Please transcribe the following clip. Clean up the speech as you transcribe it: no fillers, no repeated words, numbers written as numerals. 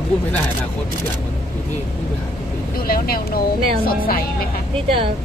พูดไม่ได้อนาคตทุกอย่างมันอยู่ที่ผู้บริหารทุกปี ดูแล้วแนวโน้มสดใสไหมคะ ที่จะ